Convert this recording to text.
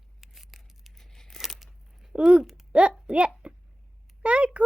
Ooh, yeah.